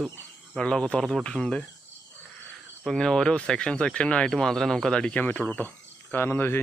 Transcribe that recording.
വെള്ളമൊക്കെ തുറന്ന് വിട്ടിട്ടുണ്ട്. അപ്പോൾ ഇങ്ങനെ ഓരോ സെക്ഷനായിട്ട് മാത്രമേ നമുക്കത് അടിക്കാൻ പറ്റുള്ളൂ കേട്ടോ. കാരണം എന്താ വെച്ച്